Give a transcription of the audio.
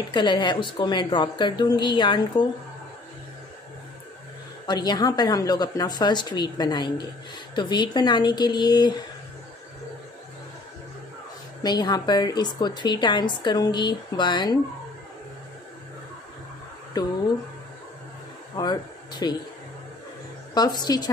Colour है उसको मैं ड्रॉप कर दूंगी यार्न को, और यहाँ पर हम लोग अपना फर्स्ट वीट बनाएंगे। तो वीट बनाने के लिए मैं यहाँ पर इसको 3 टाइम्स करूँगी, 1, 2 और 3। Puff stitch.